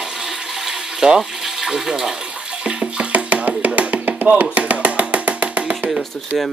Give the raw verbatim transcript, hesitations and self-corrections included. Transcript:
Co? Połóż się. Dzisiaj zastosujemy.